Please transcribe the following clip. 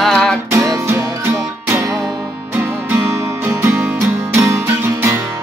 This is the